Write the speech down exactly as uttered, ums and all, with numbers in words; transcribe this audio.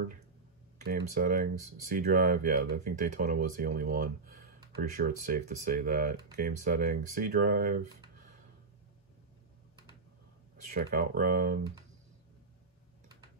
Game settings, C drive. Yeah, I think Daytona was the only one. Pretty sure it's safe to say that. Game settings, C drive. Let's check Outrun.